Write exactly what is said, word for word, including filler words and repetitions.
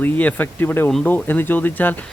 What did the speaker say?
ഈ എഫക്റ്റ് ഇവിടെ ഉണ്ടോ എന്ന് ചോദിച്ചാൽ.